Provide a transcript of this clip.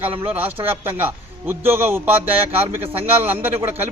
కాలంలో రాష్ట్ర వ్యాప్తంగా ఉద్యోగ, ఉపాధ్యాయ, కార్మిక సంఘాలను అందరినీ కూడా కలిపి.